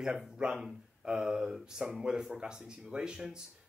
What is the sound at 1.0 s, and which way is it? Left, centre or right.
Speech, centre.